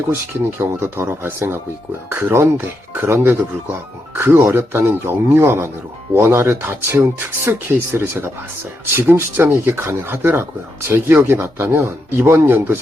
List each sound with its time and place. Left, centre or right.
0.6 s speech: right